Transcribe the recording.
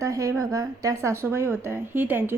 तर हे बघा, त्या सासूबाई होत्या, ही त्यांची.